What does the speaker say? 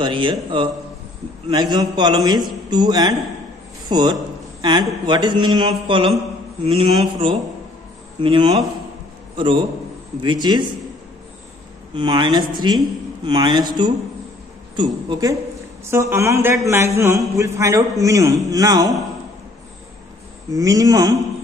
Sorry, here maximum of column is 2 and 4. And what is minimum of column? Minimum of row, which is minus 3, minus 2, 2. Okay, so among that maximum we'll find out minimum. Now minimum.